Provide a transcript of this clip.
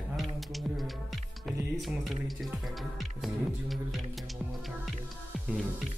हाँ, तो मेरे पहले यही समझता था कि चेस्ट फैट है, उसके जिम वगैरह ज्वाइन किया, होम वर्कआउट किया, कुछ।